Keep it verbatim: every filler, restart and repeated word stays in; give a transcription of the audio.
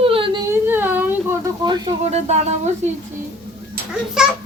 তুলে নিয়েছে। আমি কত কষ্ট করে দানা বসিয়েছি।